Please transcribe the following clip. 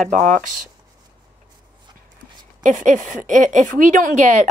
Box. If we don't get